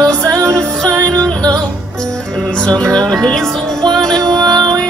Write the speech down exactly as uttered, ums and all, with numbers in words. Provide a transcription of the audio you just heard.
Out a final note, and somehow he's the one who always.